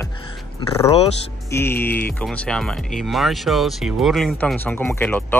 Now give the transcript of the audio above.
Ross y, ¿cómo se llama? Y Marshalls y Burlington son como que lo top.